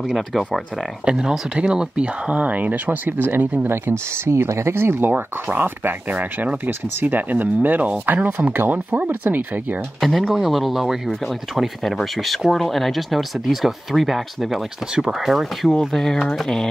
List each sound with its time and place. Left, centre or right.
0.1 s speech: centre
1.0 s speech: centre; by 3.0 s right
3.1 s speech: right
3.6 s speech: right
7.0 s speech: right
9.9 s speech: centre